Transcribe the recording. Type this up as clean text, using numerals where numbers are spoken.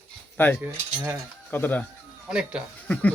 তাই? হ্যাঁ। কতটা? অনেকটা।